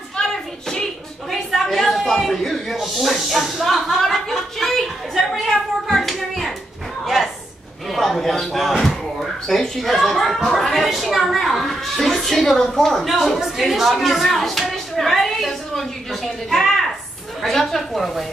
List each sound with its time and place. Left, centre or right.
0.3 s hands: centre
1.3 s snake: centre
5.3 s clapping: centre
7.9 s a sound: centre
10.8 s a woman's voice: centre
14.0 s a sound: centre
17.4 s a woman's voice: centre